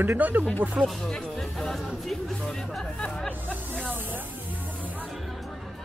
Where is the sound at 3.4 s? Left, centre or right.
Right.